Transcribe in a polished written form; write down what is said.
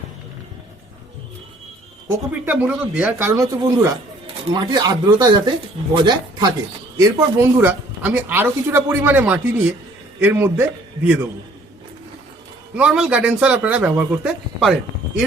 কোকোপিটটা মূলত দেওয়ার কারণ হচ্ছে বন্ধুরা, মাটির আর্দ্রতা যাতে বজায় থাকে। এরপর বন্ধুরা আমি আরও কিছুটা পরিমাণে মাটি নিয়ে এর মধ্যে দিয়ে দেবো। Normal garden soil আপনারা ব্যবহার করতে পারেন। এর।